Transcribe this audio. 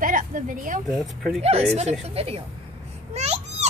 Sped up the video. That's pretty crazy. Yeah, I sped up the video. Maybe.